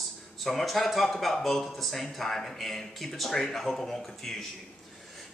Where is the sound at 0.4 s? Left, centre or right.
Centre.